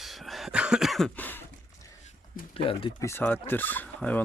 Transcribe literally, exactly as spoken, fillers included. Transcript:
Geldik, bir saattir hayvan.